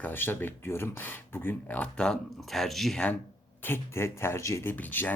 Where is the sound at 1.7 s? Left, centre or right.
Centre.